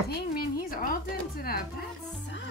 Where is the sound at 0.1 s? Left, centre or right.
Left.